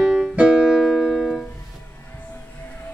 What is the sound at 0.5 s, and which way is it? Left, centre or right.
Music, centre.